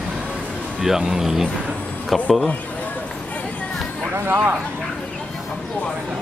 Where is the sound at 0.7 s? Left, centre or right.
Centre.